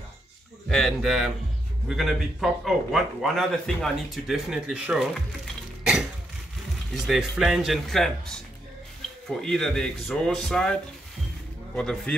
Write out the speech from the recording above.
And we're going to be pop. Oh, one other thing I need to definitely show is the flange and clamps for either the exhaust side or the V.